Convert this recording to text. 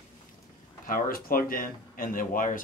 Power is plugged in and the wires